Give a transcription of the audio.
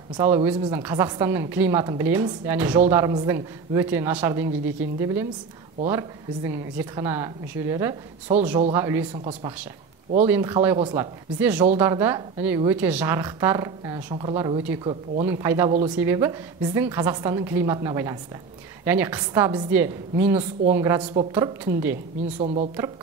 Мысалы, өзіміздің Қазақстанның климатын білеміз, яғни жолдарымыздың өте нашар деңгейде екенін де білеміз. Олар, біздің зертхана мүшелері, сол жолға үлесін қоспақшы. Ол енді қалай қосылады? Бізде жолдарда, яғни, өте жарықтар, шұңқырлар өте көп. Оның пайда болу себебі біздің Қазақстанның климатына байланысты. Яғни қыста бізде минус 10 градус болып тұрып, түнде минус 10 болып тұрып.